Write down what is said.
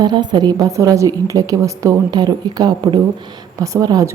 సరాసరి బసవరాజు ఇంట్లోకి వస్తూ ఉంటారు. ఇక అప్పుడు బసవరాజు.